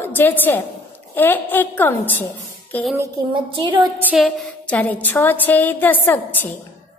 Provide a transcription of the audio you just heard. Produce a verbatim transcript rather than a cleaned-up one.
જે છે એ એકમ છે કે એની કિંમત જીરો જ છે, જ્યારે છ છે એ દશક છે.